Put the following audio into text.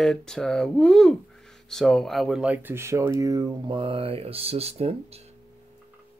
Woo! So I would like to show you my assistant.